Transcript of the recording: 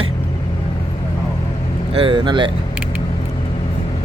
เออ นั่นแหละ